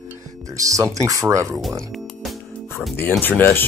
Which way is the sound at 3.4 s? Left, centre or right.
Left.